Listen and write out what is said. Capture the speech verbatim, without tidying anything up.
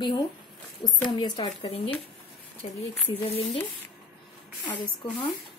भी हो उससे हम ये स्टार्ट करेंगे। चलिए एक सीजर लेंगे और इसको हम।